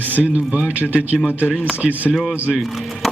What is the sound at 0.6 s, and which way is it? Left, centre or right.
Speech, right.